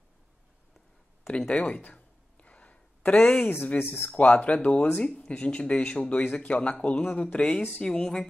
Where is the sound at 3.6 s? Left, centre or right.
Left.